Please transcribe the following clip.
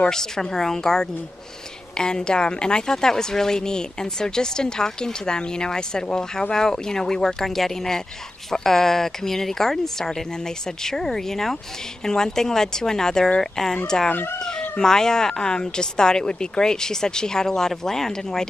Sourced from her own garden. And I thought that was really neat. And so just in talking to them, I said, well, how about, we work on getting a community garden started? And they said, sure. And one thing led to another. And Maya just thought it would be great. She said she had a lot of land, and why